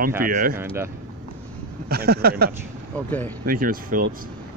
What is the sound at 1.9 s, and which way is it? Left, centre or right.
Speech, right.